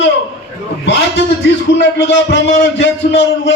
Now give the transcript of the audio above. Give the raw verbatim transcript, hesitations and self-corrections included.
బాధ్యత తీసుకున్నట్లుగా ప్రమాణం చేస్తున్నారు.